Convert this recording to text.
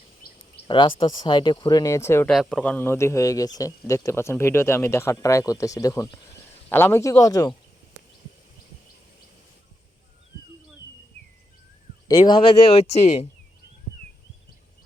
রাস্তার সাইডে খুঁড়ে নিয়েছে, ওটা এক প্রকার নদী হয়ে গেছে, দেখতে পাচ্ছেন ভিডিওতে আমি দেখার ট্রাই করতেছি। দেখুন আর আমি কি করছো এইভাবে যে হচ্ছি।